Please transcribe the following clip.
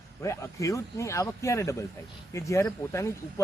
હવે ખેડૂતની આવક ક્યારે ડબલ થાય? કે જ્યારે પોતાની જ ઉપજ.